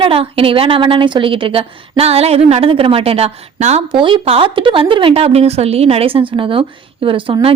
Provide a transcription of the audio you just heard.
என்னடா என்னை வேணாம் வேணானே சொல்லிக்கிட்டு இருக்க, நான் அதெல்லாம் எதுவும் நடந்துக்கிற மாட்டேன்டா, நான் போய் பார்த்துட்டு வந்துருவேன்டா அப்படின்னு சொல்லி நடேசன் சொன்னதும் இவர் சொன்னா.